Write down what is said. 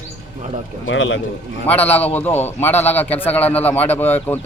ಮಾಡಲಾಗುವುದು. ಮಾಡಲಾಗ ಕೆಲಸಗಳನ್ನೆಲ್ಲ ಮಾಡಬೇಕು ಅಂತ.